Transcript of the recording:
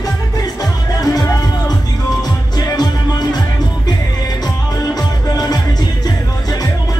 కనిపిస్తాడన్నా. అదిగో వచ్చే మనమందరము కే పాల్ బాటలో నడిచి చెలో చెలో.